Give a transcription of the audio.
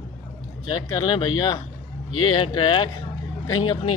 Check कर लें भैया, ये है ट्रैक, कहीं अपनी।